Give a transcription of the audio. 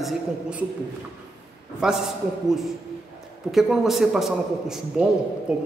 Fazer concurso público. Faça esse concurso. Porque quando você passar num concurso bom, como